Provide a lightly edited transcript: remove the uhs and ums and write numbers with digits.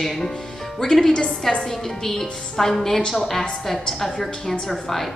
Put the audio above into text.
We're going to be discussing the financial aspect of your cancer fight.